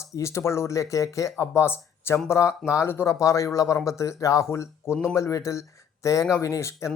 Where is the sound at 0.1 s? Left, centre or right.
Left.